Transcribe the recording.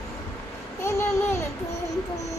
Ene mene pum pum.